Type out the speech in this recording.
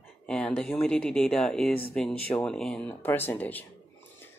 and the humidity data is been shown in percentage.